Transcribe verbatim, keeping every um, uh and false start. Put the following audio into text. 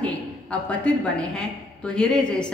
थे, अब पतित बने हैं तो हीरे जैसा।